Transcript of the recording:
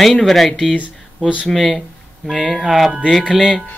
9 varieties उसमें आप देख लें।